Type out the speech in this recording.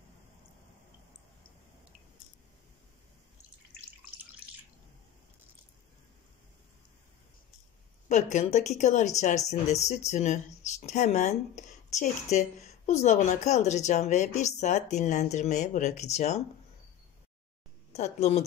Bakın dakikalar içerisinde sütünü hemen çekti. Buzdolabına kaldıracağım ve 1 saat dinlendirmeye bırakacağım. Tatlımı